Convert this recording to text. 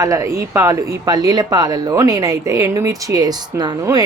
ఈ పల్లీల పాలలో నేనైతే ఎండుమిర్చి వేస్తున్నాను.